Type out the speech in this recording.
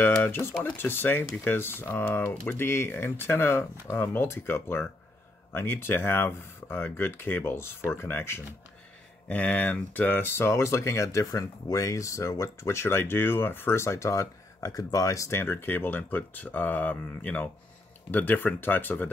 Just wanted to say, because with the antenna multicoupler, I need to have good cables for connection. And so I was looking at different ways. What should I do? At first, I thought I could buy standard cable and put, you know, the different types of